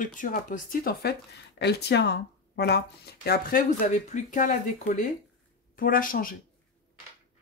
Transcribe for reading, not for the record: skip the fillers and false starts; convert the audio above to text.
Structure à post-it, en fait, elle tient, hein. Voilà. Et après, vous n'avez plus qu'à la décoller pour la changer.